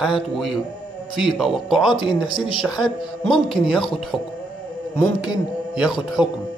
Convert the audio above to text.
وفي توقعاتي ان حسين الشحات ممكن ياخد حكم، ممكن ياخد حكم.